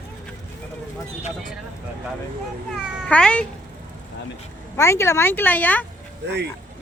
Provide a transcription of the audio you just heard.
Hi, வாங்கிக்கலாம் வாங்கிக்கலாம் ஐயா.